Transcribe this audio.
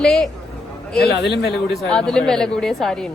അല്ല, അതിലും വില കൂടിയ സാരി. അതിലും വില കൂടിയ സാരി.